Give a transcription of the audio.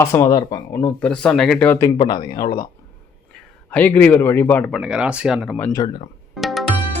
பாசமாக தான் இருப்பாங்க. ஒன்றும் பெருசாக நெகட்டிவாக திங்க் பண்ணாதீங்க, அவ்வளோதான். ஹயக்ரீவர் வழிபாடு பண்ணுங்கள். ராசியா நிறம் மஞ்சள் நிறம்.